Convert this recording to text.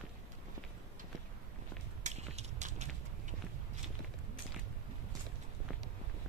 (no speech)